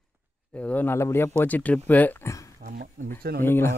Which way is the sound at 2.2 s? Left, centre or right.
Left.